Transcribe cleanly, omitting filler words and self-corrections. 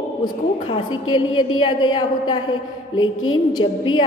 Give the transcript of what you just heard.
उसको खांसी के लिए दिया गया होता है। लेकिन जब भी।